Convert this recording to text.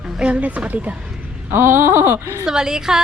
ยังไม่ได้สวัสดีค่ะ อ๋อ สวัสดีค่ะ